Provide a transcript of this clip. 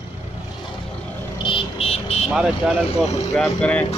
हमारे चैनल को सब्सक्राइब करें।